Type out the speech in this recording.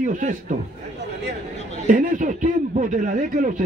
Sexto. En esos tiempos de la década de los